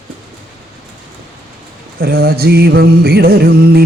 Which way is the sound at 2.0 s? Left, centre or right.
Right.